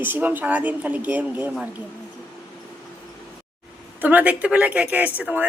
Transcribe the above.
শিবম সারাদিন খালি game game আর game. তোমরা দেখতে পেলে কে কে এসছে তোমাদের।